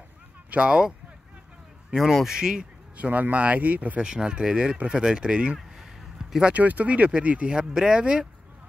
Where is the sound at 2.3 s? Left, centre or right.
Centre.